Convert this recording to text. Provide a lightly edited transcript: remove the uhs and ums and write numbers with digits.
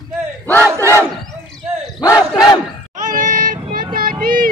Mataram! Mataram! Bharat माता की।